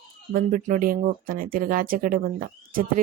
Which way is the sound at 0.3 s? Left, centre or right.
Right.